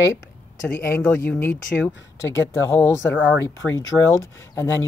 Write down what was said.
To the angle you need to get the holes that are already pre-drilled, and then you